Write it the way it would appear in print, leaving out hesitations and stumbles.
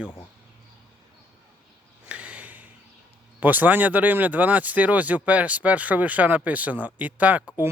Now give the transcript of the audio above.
Нього. Послання до Римлян, 12 розділ, з першого вірша написано: "І так, у